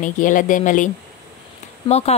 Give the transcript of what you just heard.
කියලා දෙමළින්. මොකක්?